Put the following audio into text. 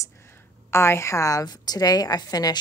Today I finished.